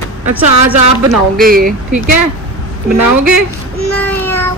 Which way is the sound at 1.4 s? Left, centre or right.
Right.